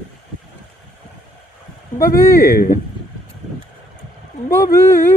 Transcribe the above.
Bobby! Bobby!